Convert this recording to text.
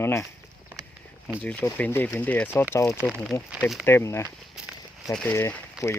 No na, ntxwv rua peg ntej peg ntej xob tsau rua huv tem tem na. Tes puas.